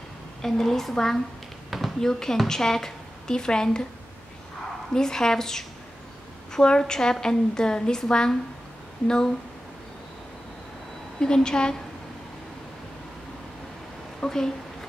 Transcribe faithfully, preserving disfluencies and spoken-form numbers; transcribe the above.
And this one, you can check different. This has poor trap and this one no. You can check. Okay.